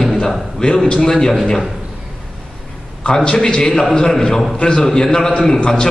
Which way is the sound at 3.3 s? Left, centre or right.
Centre.